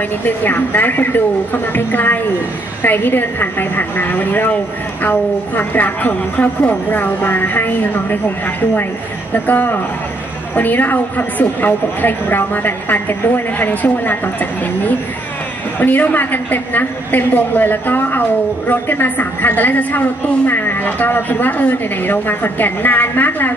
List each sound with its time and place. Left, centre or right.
0.2 s a woman's voice: left